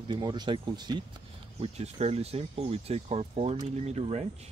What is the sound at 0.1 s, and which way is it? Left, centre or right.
Speech, centre.